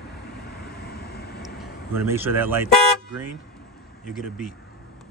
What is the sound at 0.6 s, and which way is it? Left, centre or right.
Vehicle, left.